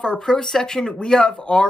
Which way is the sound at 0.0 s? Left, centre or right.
Left.